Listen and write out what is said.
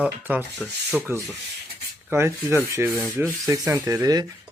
Tarttı. Çok hızlı. Gayet güzel bir şeye benziyor. 80 TL'ye.